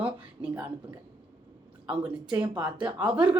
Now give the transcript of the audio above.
நீங்கள் அனுப்புங்க. அவங்க நிச்சயம் பார்த்து அவர்கள்.